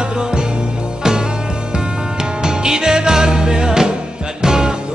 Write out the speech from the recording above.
Ladrón y de darme al.